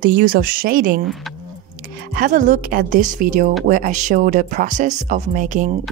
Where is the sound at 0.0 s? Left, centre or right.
Right.